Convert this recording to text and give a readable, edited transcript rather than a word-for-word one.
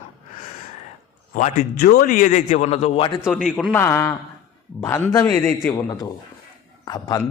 వాటి జోలి ఏదైతే ఉన్నదో, వాటితో నీకున్న బంధం ఏదైతే ఉన్నదో ఆ బంధం.